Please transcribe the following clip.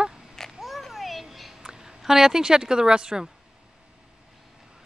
Orange. Honey, I think she had to go to the restroom.